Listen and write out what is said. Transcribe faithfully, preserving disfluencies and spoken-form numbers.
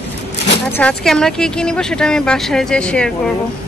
আচ্ছা, আজকে আমরা কি কি নিব সেটা আমি বাসায় যেয়ে শেয়ার করব।